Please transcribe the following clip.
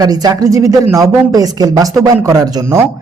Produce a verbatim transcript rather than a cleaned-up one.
চাকরিজীবীদের নবম pay scale বাস্তবায়ন করার জন্য।